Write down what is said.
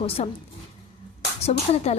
కోసం శుభ ఫలితాలు.